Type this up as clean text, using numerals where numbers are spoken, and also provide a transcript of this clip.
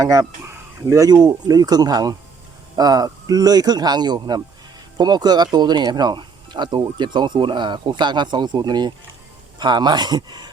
ครับ เหลืออยู่ครึ่งถัง เลยครึ่งทางอยู่นะครับ ผมเอาเครื่องอาโตตัวนี้นะพี่น้องอาโต720โครงสร้าง520ตัวนี้ ผ่าไม้